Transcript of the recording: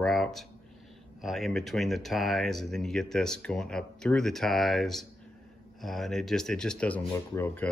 Grout in between the ties, and then you get this going up through the ties, and it just doesn't look real good.